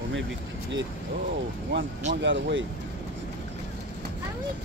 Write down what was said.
Or maybe, yeah. Oh, one got away. Are we